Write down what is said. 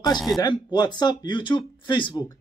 بقاش كيدعم واتساب، يوتيوب، فيسبوك.